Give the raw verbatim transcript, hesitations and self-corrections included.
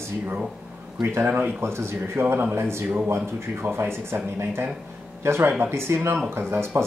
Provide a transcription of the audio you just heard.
zero greater than or equal to zero. If you have a number like zero, one, two, three, four, five, six, seven, eight, nine, ten, just write back the same number because that's positive.